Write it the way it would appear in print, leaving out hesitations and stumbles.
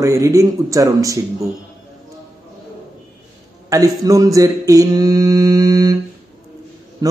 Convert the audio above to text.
Reading উচ্চারণ শিখব। আলিফ নুন জের ইন।